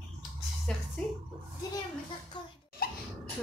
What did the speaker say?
شفتي أختي؟ ديري معلقه.